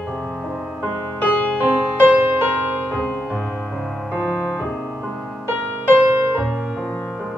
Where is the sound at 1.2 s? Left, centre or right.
Left.